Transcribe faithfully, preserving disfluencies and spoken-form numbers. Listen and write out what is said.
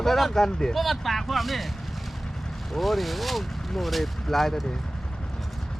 ไปนำกันดิ ว่ามันปากความนี่ โอ้นี่โอ้โน่ได้หลายตัวนี่